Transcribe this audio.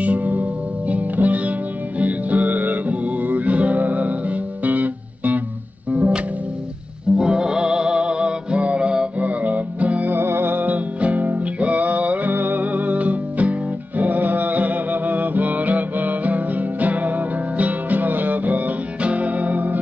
Σου μήτε γουλιά.